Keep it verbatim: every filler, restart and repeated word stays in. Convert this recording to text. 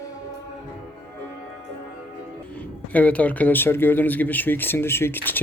Evet arkadaşlar, gördüğünüz gibi şu ikisinde şu iki çiçek.